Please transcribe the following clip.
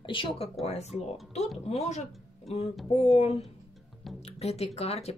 Еще какое зло? Тут может по этой карте.